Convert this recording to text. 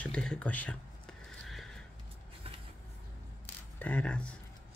Trzy dychy, Gosia. Teraz.